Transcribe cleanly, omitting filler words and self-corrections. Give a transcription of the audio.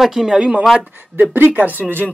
کیمیاوي مواد د پری کارسینوجین.